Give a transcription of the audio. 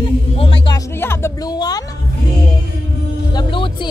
Oh my gosh, do you have the blue one? The blue tee.